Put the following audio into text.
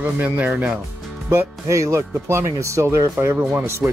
Them in there now. But hey, look, the plumbing is still there if I ever want to switch.